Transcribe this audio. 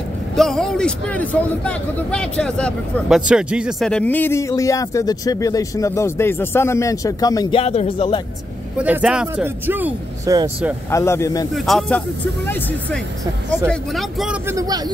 The Holy Spirit is holding back because the rapture has happened first. But sir, Jesus said immediately after the tribulation of those days, the Son of Man shall come and gather his elect. But that's it's after. The Jews. Sir, I love you, man. The Jews and tribulation saints. Okay, when I'm caught up in the rapture,